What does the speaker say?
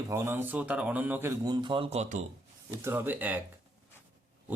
ভগ্নাংশ তার অনন্যকের গুণফল কত? উত্তর হবে 1।